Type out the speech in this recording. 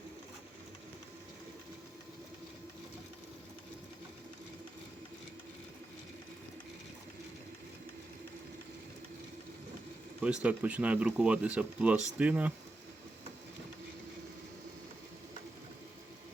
Ось так починає друкуватися пластина.